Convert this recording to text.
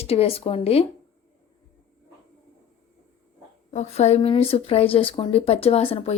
వేసుకోండి. ఒక 5 minutes fry చేసుకోండి. పచ్చివాసన పోయి.